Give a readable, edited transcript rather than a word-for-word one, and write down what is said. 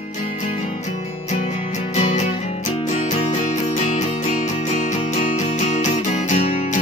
(no speech)